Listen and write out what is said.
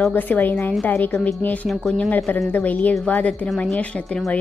Surrogacy വഴി നയൻതാരയ്ക്കും വിഘ്നേഷിനും കുഞ്ഞുങ്ങൾ പിറന്നത് വലിയ വിവാദത്തിനും അന്വേഷണത്തിനും വഴി.